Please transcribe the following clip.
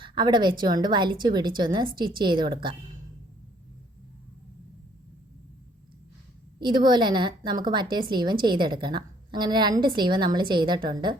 അവിടെ വെച്ചുകൊണ്ട് വലിച്ചു പിടിച്ചൊന്ന് സ്റ്റിച്ച് ചെയ്ത് കൊടുക്കാം. ഇതുപോലെ തന്നെ നമുക്ക് മറ്റേ സ്ലീവും ചെയ്തെടുക്കണം. അങ്ങനെ രണ്ട് സ്ലീവ് നമ്മൾ ചെയ്തിട്ടുണ്ട്.